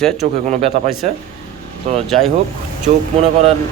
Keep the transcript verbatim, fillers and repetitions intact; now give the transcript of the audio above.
চোখে কোনো ব্যথা পাইছে। তো যাই হোক, চোখ মনে করেন।